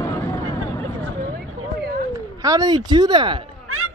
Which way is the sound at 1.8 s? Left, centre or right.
Right.